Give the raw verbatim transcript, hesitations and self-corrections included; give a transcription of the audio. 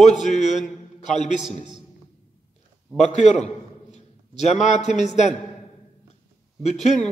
Bozüyük'ün kalbisiniz. Bakıyorum cemaatimizden bütün.